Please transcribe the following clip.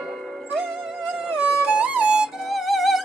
(no speech)